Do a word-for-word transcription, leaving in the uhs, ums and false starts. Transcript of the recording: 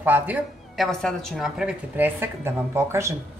Hladio. Evo sada ću napraviti presek da vam pokažem.